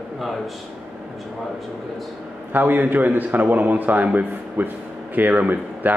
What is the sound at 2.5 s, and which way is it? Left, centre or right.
Speech, right.